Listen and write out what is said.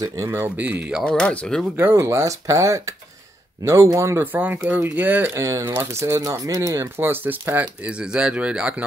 The MLB. All right, so here we go. Last pack. No WanderFranco yet, and like I said, not many. And plus, this pack is exaggerated. I can